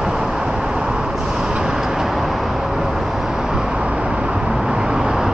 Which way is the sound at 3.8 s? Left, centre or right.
Right.